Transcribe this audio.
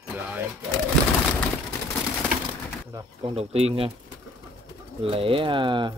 Rồi. Rồi, con đầu tiên nha. Lẻ.